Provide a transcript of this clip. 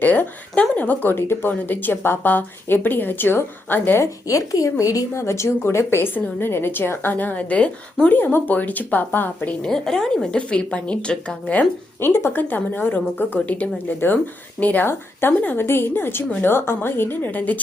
தமன்னாவை கூட்டிட்டு போனது. பாப்பா எப்படியாச்சும் அந்த இயற்கையை மீடியமா வச்சும் கூட பேசணும்னு நினைச்சேன், ஆனா அது முடியாம போயிடுச்சு பாப்பா அப்படின்னு ராணி வந்து ஃபீல் பண்ணிட்டு இருக்காங்க. இந்த பக்கம் தமன்னாவை ரூமுக்கு கூட்டிட்டு வந்ததும் நேரா தமன்னா வந்து என்ன ஆச்சு மனோ, ஆமா என்ன நடந்துச்சு?